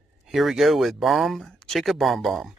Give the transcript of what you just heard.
Here we go with Bomb Chicka Bomb Bomb.